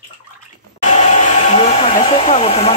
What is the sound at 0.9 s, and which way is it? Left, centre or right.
Hair dryer, left.